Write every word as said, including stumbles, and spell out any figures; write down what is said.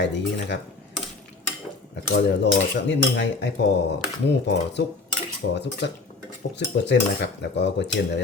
ดีนะครับ แล้วก็เดี๋ยวรอสักนิดนึงให้ให้พอหมูพอสุกพอสุกสัก หกสิบเปอร์เซ็นต์นะครับ แล้วก็ก็เชียนเดี๋ยว